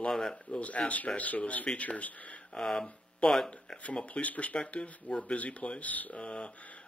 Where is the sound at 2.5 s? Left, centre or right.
Left.